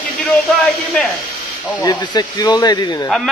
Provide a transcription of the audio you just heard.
Yil oldu aydimi? 7-8 yil oldu aydini.